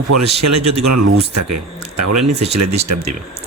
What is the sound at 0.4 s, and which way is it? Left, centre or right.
Speech, right.